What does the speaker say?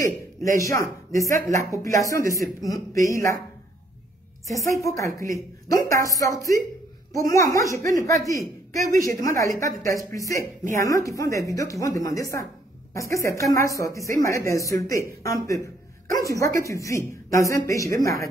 Les gens de la population de ce pays-là, c'est ça qu'il faut calculer. Donc ta sortie, pour moi, je peux ne pas dire que oui, je demande à l'État de t'expulser, mais il y en a qui font des vidéos qui vont demander ça. Parce que c'est très mal sorti, c'est une manière d'insulter un peuple. Quand tu vois que tu vis dans un pays, je vais m'arrêter.